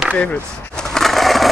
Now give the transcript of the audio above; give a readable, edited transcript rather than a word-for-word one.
Favourites.